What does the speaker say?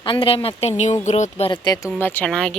ಅಂದರೆ ಮತ್ತೆ new growth ಬರುತ್ತೆ, ತುಂಬ ಚೆನ್ನಾಗಿ.